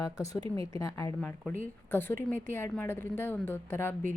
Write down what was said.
Kasuri ಮೇಥಿನ add ಮಾಡ್ಕೊಳ್ಳಿ. Kasuri methi add ಮಾಡೋದ್ರಿಂದ ಒಂದು ಥರ.